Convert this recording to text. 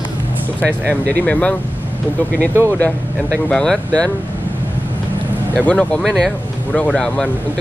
Untuk size M. Jadi memang untuk ini tuh udah enteng banget dan ya gue no comment ya, udah aman. Untuk